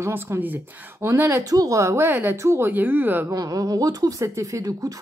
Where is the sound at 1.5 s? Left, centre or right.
Right.